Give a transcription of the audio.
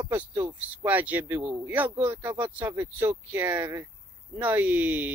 Po prostu w składzie był jogurt owocowy, cukier, no i